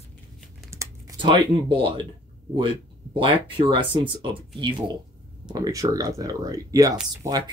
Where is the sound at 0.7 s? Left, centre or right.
Centre.